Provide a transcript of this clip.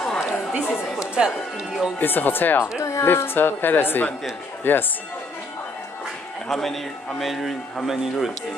This is a hotel in the old. It's a hotel. 对啊。 Lift Palace. 饭店。 Yes. How many rooms?